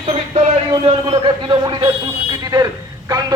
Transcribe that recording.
বিশ্ববিদ্যালয়ের ইউনিয়নগুলোকে তৃণমূলীদের দুষ্কৃতীদের কাণ্ড।